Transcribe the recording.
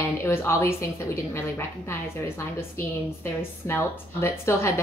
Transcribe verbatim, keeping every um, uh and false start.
And it was all these things that we didn't really recognize. There was langoustines, there was smelt that still had the